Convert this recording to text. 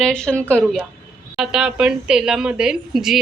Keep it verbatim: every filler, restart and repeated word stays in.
करूया. आता आपण तेलामध्ये जी.